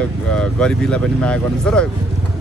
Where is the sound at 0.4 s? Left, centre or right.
Centre.